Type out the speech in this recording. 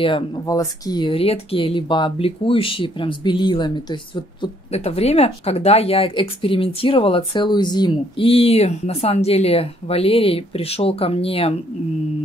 Волоски редкие, либо бликующие, прям с белилами. То есть вот это время, когда я экспериментировала целую зиму. И на самом деле Валерий пришел ко мне.